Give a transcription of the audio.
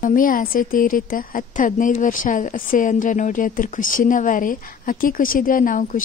Mummy ಆಸೆ ತೀರಿತ. 10-15 ವರ್ಷ ಆಸೆ ಅಂದ್ರೆ ನೋಡ್ರಿ ಅದ್ರ ಖುಷಿನ ಬ್ಯಾರೆ. ಅಕ್ಕಿ ಖುಷಿ ಇದ್ರೆ ನಾವು ಖುಷಿ.